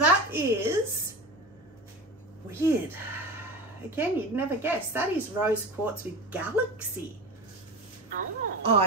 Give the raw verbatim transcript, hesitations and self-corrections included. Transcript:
That is weird. Again, you'd never guess. That is rose quartz with galaxy. Oh.